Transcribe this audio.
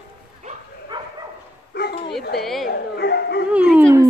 Che bello!